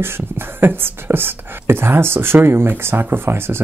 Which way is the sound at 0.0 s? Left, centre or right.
Right.